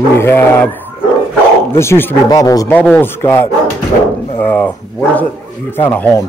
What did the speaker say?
We have, this used to be Bubbles. Bubbles got, what is it? He found a home.